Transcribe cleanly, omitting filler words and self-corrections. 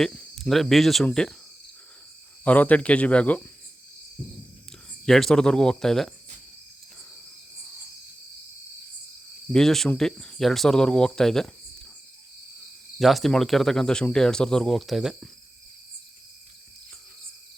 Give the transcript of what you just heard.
ಅಂದರೆ ಬೀಜ ಶುಂಠಿ 68 kg bag 2000ದವರೆಗೂ ಹೋಗ್ತಾಯಿದೆ. ಬೀಜ ಶುಂಠಿ 2000ದವರೆಗೂ ಹೋಗ್ತಾಯಿದೆ. ಜಾಸ್ತಿ ಮೊಳಕೆ ಇರತಕ್ಕಂಥ ಶುಂಠಿ 2000ದವರೆಗೂ ಹೋಗ್ತಾಯಿದೆ.